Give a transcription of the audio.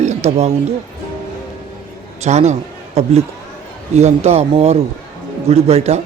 ఎంత బాగుందో, చాలా పబ్లిక్. ఇదంతా అమ్మవారు గుడి బయట.